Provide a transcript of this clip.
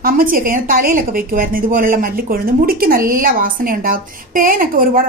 അമ്മച്ചിയൊക്കെ ഇങ്ങനെ തലയിലൊക്കെ വെക്കുമായിരുന്നു ഇതുപോലുള്ള മല്ലിക്കൊഴുന്ത്. മുടിക്ക് നല്ല വാസനയുണ്ടാകും. പേനൊക്കെ ഒരുപാട്.